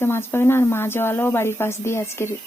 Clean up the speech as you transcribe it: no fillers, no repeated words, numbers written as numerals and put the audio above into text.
মাছ পাবে না। আর মাছওয়ালাও বাড়ির পাশ দিয়ে আজকে।